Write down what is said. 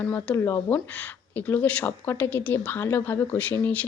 মতো লবণ। এগুলোকে সব কটাকে দিয়ে ভালোভাবে কষিয়ে নিয়েছিলাম।